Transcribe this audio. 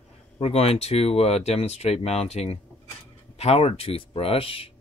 We're going to demonstrate mounting powered toothbrush.